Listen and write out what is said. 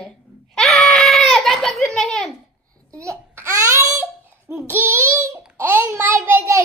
Ah! Bed bugs in my hand. I green in my bed.